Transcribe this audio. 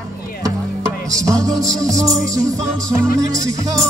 I smuggled some smokes and funks from Mexico.